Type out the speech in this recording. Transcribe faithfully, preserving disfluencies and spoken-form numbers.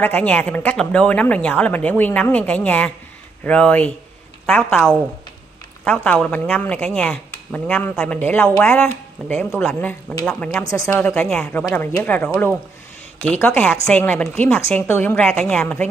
Đó cả nhà, thì mình cắt làm đôi, nấm nào nhỏ là mình để nguyên nấm nghe cả nhà. Rồi táo tàu, táo tàu là mình ngâm này cả nhà, mình ngâm tại mình để lâu quá đó, mình để trong tủ lạnh á, mình mình ngâm sơ sơ thôi cả nhà, rồi bắt đầu mình vớt ra rổ luôn. Chỉ có cái hạt sen này mình kiếm hạt sen tươi không ra cả nhà, mình phải.